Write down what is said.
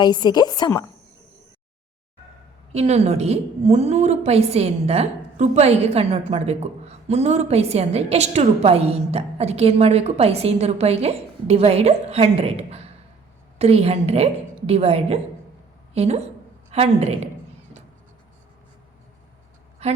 ಪೈಸೆಗೆ ಸಮ. ಇನ್ನು ನೋಡಿ, 300 ಪೈಸೆಯಿಂದ ರೂಪಾಯಿಗೆ ಕನ್ವರ್ಟ್ ಮಾಡಬೇಕು. 300 ಪೈಸೆ ಅಂದರೆ ಎಷ್ಟು ರೂಪಾಯಿ ಅಂತ. ಅದಕ್ಕೆ ಏನು ಮಾಡಬೇಕು? ಪೈಸೆಯಿಂದ ರೂಪಾಯಿಗೆ ಡಿವೈಡ್ 100. 300 ಡಿವೈಡ್ ಏನು? 100.